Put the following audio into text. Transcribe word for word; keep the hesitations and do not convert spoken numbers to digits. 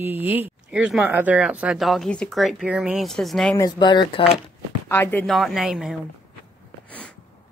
Here's my other outside dog. He's a Great Pyrenees. His name is Buttercup. I did not name him.